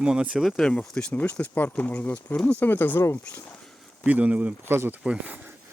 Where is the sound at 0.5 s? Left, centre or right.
Centre.